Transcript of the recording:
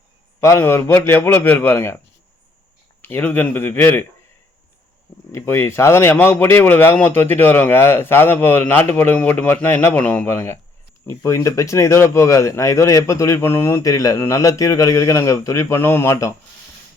பாருங்கள், ஒரு போட்டில் எவ்வளோ பேர் பாருங்கள், 70-80 பேர். இப்போ சாதாரண யமஹா போட்டே இவ்வளோ வேகமாக தொத்திட்டு வரவங்க, சாதாரண இப்போ ஒரு நாட்டு படகு போட்டு மாட்டினா என்ன பண்ணுவாங்க பாருங்கள். இப்போ இந்த பிரச்சனை இதோட போகாது. நான் இதோட எப்போ தொழில் பண்ணணும்னு தெரியல. இன்னும் நல்ல தீர்வு கிடைக்கிற வரைக்கும் நாங்கள் தொழில் பண்ணவும் மாட்டோம்.